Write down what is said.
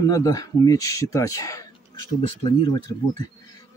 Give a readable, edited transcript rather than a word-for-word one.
Надо уметь считать, чтобы спланировать работы.